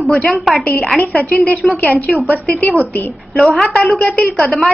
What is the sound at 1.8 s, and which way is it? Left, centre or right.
Speech, left.